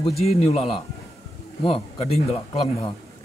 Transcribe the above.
Baje niu la la. Mo, ka ding ka la klang bha.